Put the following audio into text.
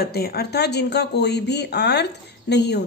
हैं, अर्थात जिनका कोई भी अर्थ नहीं होता।